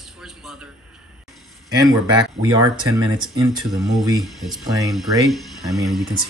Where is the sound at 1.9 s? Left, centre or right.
Centre.